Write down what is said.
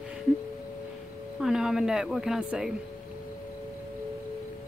I know I'm a nut, what can I say?